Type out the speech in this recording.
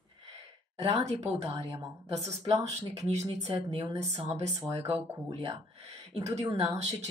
Radi poudarjamo, da so splošne knjižnice dnevne sobe svojega okolja in tudi v naši.